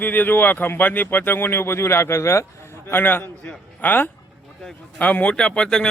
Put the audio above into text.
તે જો આ ખંભાતની પતંગોને એવું બધું રાખે છે. અને હા, મોટા પતંગ.